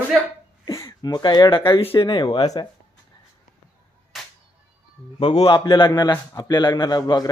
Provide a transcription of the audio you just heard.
मग काय एवढा काय विषय नाही हो असा. बघू आपल्या लग्नाला ब्लॉग.